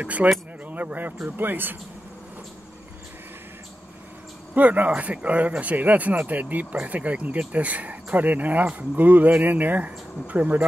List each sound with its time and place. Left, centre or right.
0.0 s speech: right
4.6 s speech: right